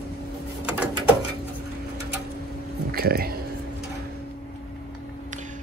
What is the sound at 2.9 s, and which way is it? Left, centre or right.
Speech, right.